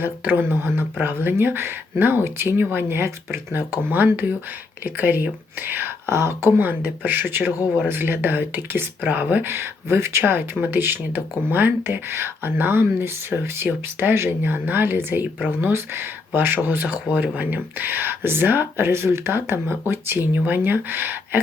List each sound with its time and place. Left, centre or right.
0.0 s speech: right
9.4 s speech: right